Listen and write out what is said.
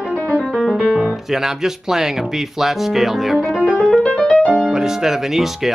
See, and I'm just playing a B flat scale there, but instead of an E scale,